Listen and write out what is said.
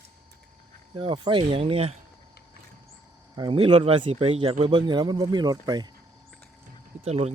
เจ้าไฟหยังเนี่ย หากมีรถว่าสิไปอยากไปเบิ่งอยู่แล้วมันบ่มีรถไป มีแต่รถ